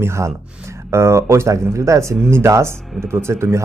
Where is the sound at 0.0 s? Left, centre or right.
Right.